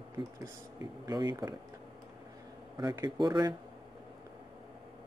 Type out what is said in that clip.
Es login correcto. Ahora, ¿qué ocurre?